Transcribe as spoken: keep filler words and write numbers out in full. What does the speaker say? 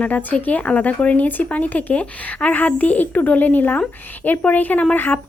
ছেঁকে আলাদা করে নিয়েছি পানি থেকে, আর হাত দিয়ে একটু ডলে নিলাম। এরপরে এখানে আমার হাফ।